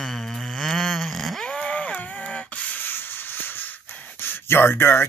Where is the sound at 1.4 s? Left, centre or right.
Centre.